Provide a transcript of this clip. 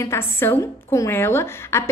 Alimentação com ela.